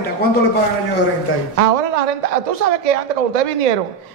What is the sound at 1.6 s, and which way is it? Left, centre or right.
A woman's voice, right.